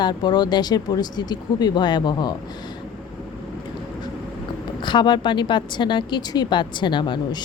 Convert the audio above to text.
তারপরও দেশের পরিস্থিতি খুবই ভয়াবহ। খাবার পানি পাচ্ছে না, কিছুই পাচ্ছে না মানুষ।